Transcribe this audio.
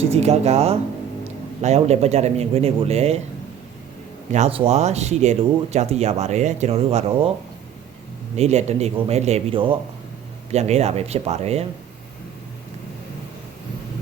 စည်စည်ကားကားလာရောက်လည်ပတ်ကြတဲ့မြင်ကွင်းတွေကိုလည်းများစွာရှိတယ်လို့ကြားသိရပါတယ်ကျွန်တော်တို့ကတော့နေ့လယ်တနေ့ကုန်ပဲလည်ပြီးတော့ပြန်ခဲ့တာပဲဖြစ်ပါတယ်။